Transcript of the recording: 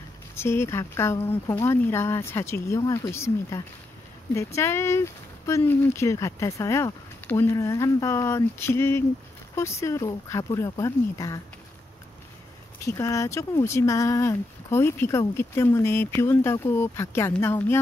제일 가까운 공원이라 자주 이용하고 있습니다. 근데 짧은 길 같아서요. 오늘은 한번 길 코스로 가보려고 합니다. 비가 조금 오지만 거의 비가 오기 때문에 비 온다고 밖에 안 나오면